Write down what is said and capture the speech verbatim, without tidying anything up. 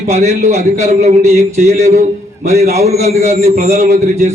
పదేళ్ళు అధికారంలో ఉండి ఏం చేయలేదు. మరి రాహుల్ గాంధీ గారిని ప్రధానమంత్రి చేసి.